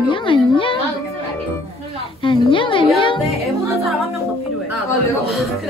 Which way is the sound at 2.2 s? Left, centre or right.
Centre.